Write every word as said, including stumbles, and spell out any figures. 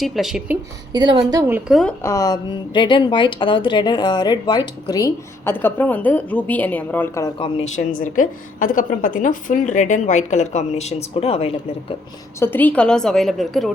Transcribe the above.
Plus shipping. இதில் வந்து உங்களுக்கு red and white, அதாவது red red white green, அதுக்கப்புறம் வந்து Ruby and emerald colour combinations இருக்குது. அதுக்கப்புறம் பார்த்தீங்கன்னா full red and white colour combinations கூட அவைலபிள் இருக்குது. So three colours available இருக்குது.